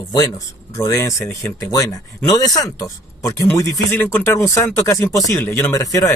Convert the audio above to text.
Buenos, rodéense de gente buena, no de santos, porque es muy difícil encontrar un santo, casi imposible, yo no me refiero a